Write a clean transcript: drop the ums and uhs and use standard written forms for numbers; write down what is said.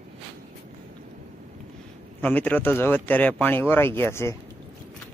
મિત્રો, તો જો અત્યારે પાણી ઓરાઈ ગયા છે.